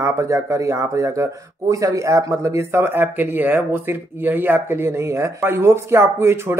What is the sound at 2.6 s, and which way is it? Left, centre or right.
Speech, right.